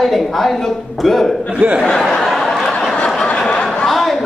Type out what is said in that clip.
I looked good. I